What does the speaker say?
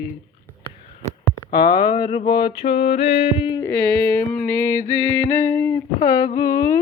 আর বছরে এমনি দিনে ফাগুন।